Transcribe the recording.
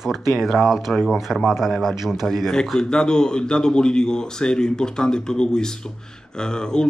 Fortini, tra l'altro, riconfermata nella giunta di De Luca. Ecco, il dato politico serio, importante è proprio questo.